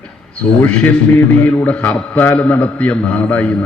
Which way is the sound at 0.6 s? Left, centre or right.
Left.